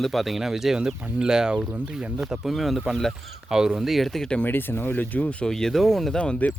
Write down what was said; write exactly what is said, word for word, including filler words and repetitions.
வந்து பார்த்தீங்கன்னா விஜய் வந்து பண்ணல, அவர் வந்து எந்த தப்புமே வந்து பண்ணல, அவர் வந்து எடுத்துக்கிட்ட மெடிசனோ இல்லை ஜூஸோ ஏதோ ஒன்று தான் வந்து.